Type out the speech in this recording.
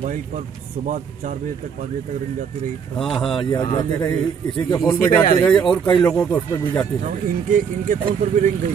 Mobile पर सुबह 4 बजे तक 5 बजे तक रिंग जाती रही। हाँ, ये जाती रही, इसी के फोन पे जाती रही और कई लोगों को उस पर भी जाती रही। इनके फोन पर भी रिंग गई।